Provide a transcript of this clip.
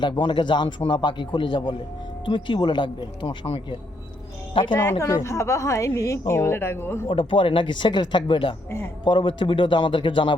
ডাকবে? অনেকে জান, সোনা, পাখি, কলিজা বলে, তুমি কি বলে ডাকবে তোমার স্বামীকে? ডাকে না অনেকে? ভাবা হয়নি কি বলে ডাকবো। ওটা পরে নাকি সেক্রেট থাকবে এটা? হ্যাঁ। পরবর্তী ভিডিওতে আমাদেরকে জানাবো।